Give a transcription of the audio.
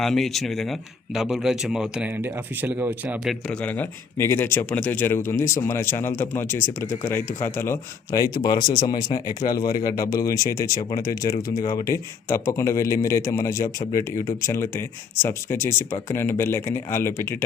హామీ ఇచ్చిన విధంగా డబ్బులు కూడా జమ అవుతున్నాయండి. అఫీషియల్గా వచ్చిన అప్డేట్ ప్రకారంగా మీకైతే చెప్పడం జరుగుతుంది. సో మన ఛానల్ తరపున వచ్చేసి ప్రతి ఒక్క రైతు ఖాతాలో రైతు భరోసా సంబంధించిన ఎకరాల వారీగా డబ్బుల గురించి అయితే చెప్పడం జరుగుతుంది. కాబట్టి తప్పకుండా వెళ్ళి మీరైతే మన jobs update YouTube channel అయితే సబ్స్క్రైబ్ చేసి పక్కన బెల్ ఐకాన్ని ఆల్లో పెట్టి.